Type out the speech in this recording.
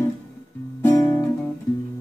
(no speech)